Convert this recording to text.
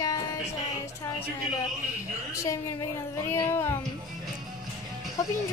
Guys, it's Tyson, and today I'm gonna make another video. Hope you enjoy.